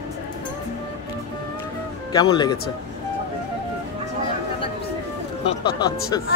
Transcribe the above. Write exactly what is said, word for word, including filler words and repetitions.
কেমন লেগেছে? আচ্ছা।